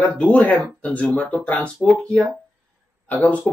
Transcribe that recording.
दूर है कंज्यूमर तो ट्रांसपोर्ट किया, अगर उसको।